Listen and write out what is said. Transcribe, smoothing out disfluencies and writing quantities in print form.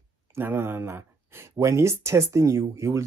No, no, no, no. When he's testing you, he will